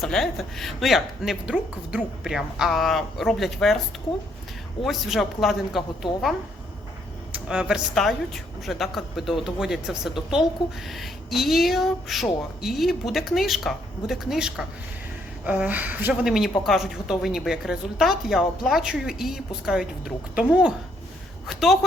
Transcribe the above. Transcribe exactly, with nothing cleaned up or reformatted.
Представляєте? Ну як, не в друк, в друк прям, а роблять верстку. Ось вже обкладинка готова. Е, Верстають, вже, да, как би до- доводять це все до толку. І що? І буде книжка. Буде книжка. Е, Вже вони мені покажуть готовий ніби як результат, я оплачую і пускають в друк. Тому хто